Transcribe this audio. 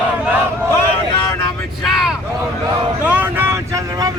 Down down Amit Shah, down down Chandrababu.